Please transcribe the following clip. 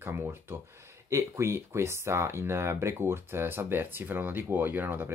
Molto. E qui questa in Brecourt Subversive, la nota di cuoio, la nota.